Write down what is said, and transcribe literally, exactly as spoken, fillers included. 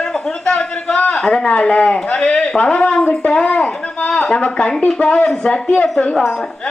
அதனால பகவான்கிட்ட நம்ம கண்டிப்பா ஒரு சத்தியத்தை வாங்கணும்.